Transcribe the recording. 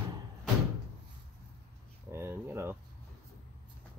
And, you know,